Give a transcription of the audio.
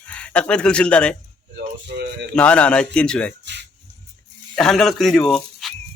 এক প্লেট খুলছিল তাৰে। নহয়, নহয়, নহয়, 300। এখন গালত কোনে দিব?